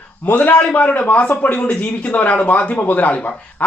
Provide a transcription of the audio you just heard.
മുതലാളിമാരുടെ മാസപ്പടി കൊണ്ട് ജീവിക്കുന്നവരാണ് മാധ്യമ മുതലാളിമാർ.